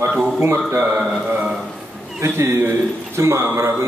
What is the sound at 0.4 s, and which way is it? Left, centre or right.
Speech, right.